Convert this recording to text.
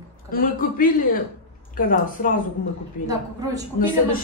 Мы купили, когда? Сразу мы купили. Да, короче, купили мы.